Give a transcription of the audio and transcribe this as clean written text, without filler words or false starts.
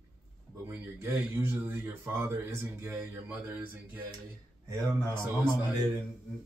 But when you're gay, usually your father isn't gay, your mother isn't gay. Hell no. So my mama didn't.